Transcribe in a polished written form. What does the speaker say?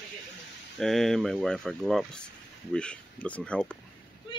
And my wife has gloves, which doesn't help.